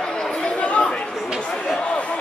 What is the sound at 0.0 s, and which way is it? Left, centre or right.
Chatter, centre.